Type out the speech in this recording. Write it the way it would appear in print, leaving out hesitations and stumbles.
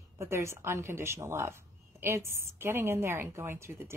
But there's unconditional love. It's getting in there and going through the